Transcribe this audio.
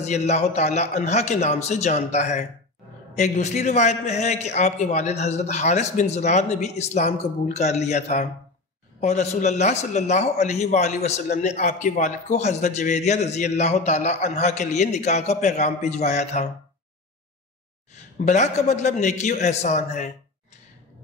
रज़ी अल्लाह ताला अन्हा के नाम से जानता है। एक दूसरी रिवायत में है कि आपके वालिद हज़रत हारिस बिन ज़रार ने भी इस्लाम कबूल कर लिया था और रसूल अल्लाह सल्लल्लाहु अलैहि वसल्लम ने आपके वालिद को हज़रत जवेरिया रज़ी अल्लाह ताला अन्हा के लिए निकाह का पैगाम भिजवाया था। बरा का मतलब नेकी और एहसान है।